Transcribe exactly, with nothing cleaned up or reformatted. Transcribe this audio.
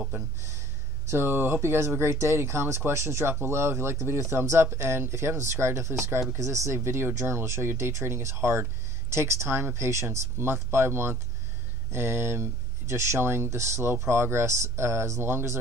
Open. So hope you guys have a great day. Any comments, questions, drop below. If you like the video, thumbs up. And if you haven't subscribed, definitely subscribe, because this is a video journal to show you day trading is hard. It takes time and patience, month by month, and just showing the slow progress. Uh, as long as